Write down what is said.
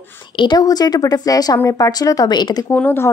এটাও হচ্ছে একটা বাটারফ্লাইয়ের সামনের পার্ট ছিল, তবে এটাতে কোনো ধরনের।